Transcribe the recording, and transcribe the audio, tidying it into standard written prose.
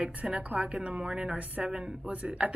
Like 10 o'clock in the morning or 7, was it? I